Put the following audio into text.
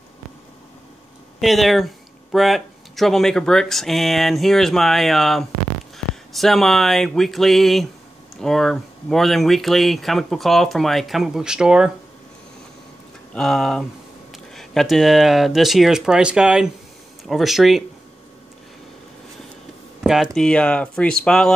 Hey there, Brett, Troublemaker Bricks, and here's my semi-weekly or more than weekly comic book haul from my comic book store. Got the this year's price guide, Overstreet. Got the free spotlight.